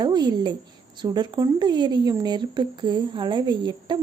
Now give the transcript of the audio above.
இல்லை. சுடர்கொண்டு எரியும் நெருப்புக்கு அளவை எட்ட.